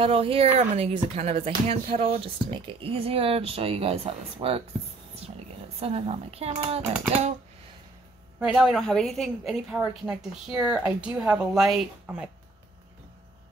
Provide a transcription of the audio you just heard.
Pedal here. I'm going to use it kind of as a hand pedal just to make it easier to show you guys how this works. Just trying to get it centered on my camera. There we go. Right now we don't have any power connected here. I do have a light on my